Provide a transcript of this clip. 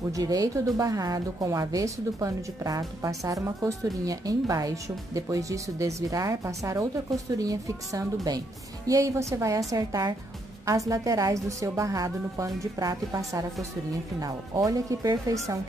O direito do barrado com o avesso do pano de prato, passar uma costurinha embaixo, depois disso desvirar, passar outra costurinha fixando bem. E aí você vai acertar as laterais do seu barrado no pano de prato e passar a costurinha final. Olha que perfeição.